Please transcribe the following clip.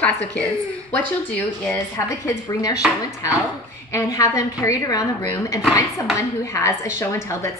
Class of kids, what you'll do is have the kids bring their show and tell and have them carry it around the room and find someone who has a show and tell that's